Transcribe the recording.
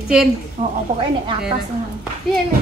Cin. Oh, pokoknya nek atas. Piye?